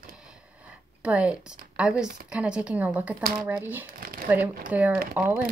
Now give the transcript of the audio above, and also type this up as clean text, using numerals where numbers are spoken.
But I was kind of taking a look at them already, but they are all in